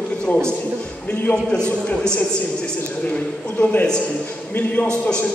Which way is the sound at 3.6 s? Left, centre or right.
Centre.